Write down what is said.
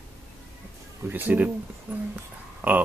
We can see the. Oh.